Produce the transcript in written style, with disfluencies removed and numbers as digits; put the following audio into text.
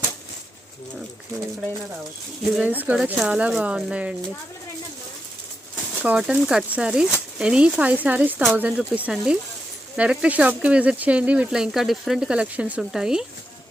ఎక్కడైనా రావచ్చు. డిజైన్స్ కూడా చాలా బాగున్నాయండి. Cotton cut saris, any five saris ₹1000 అండి. డైరెక్ట్ షాప్కి విజిట్ చేయండి. వీటిలో ఇంకా డిఫరెంట్ కలెక్షన్స్ ఉంటాయి.